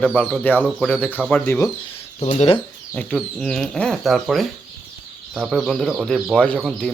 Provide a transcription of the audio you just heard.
বাল্বটা দিয়ে আলো করে ওদের খাবার দিব। তো বন্ধুরা একটু হ্যাঁ, তারপরে বন্ধুরা ওদের বয়স যখন 2